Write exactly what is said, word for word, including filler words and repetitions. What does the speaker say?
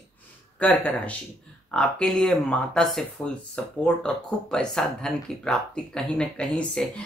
कर्क राशि, आपके लिए माता से फुल सपोर्ट और खूब पैसा धन की प्राप्ति कहीं न कहीं से।